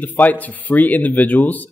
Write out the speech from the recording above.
The fight to free individuals.